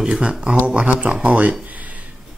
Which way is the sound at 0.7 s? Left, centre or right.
Right.